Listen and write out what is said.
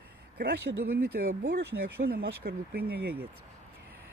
Краще доломітове борошно, якщо нема шкарлупиння яєць.